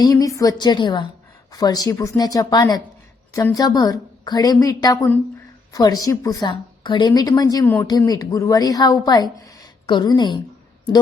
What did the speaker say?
नेहमी स्वच्छ ठेवा. फरशी पुसण्याच्या पाण्यात चमचाभर खडे मीठ टाकून फरशी पुसा. खडे मीठ म्हणजे मोठे मीठ. गुरुवारी हा उपाय करू नये.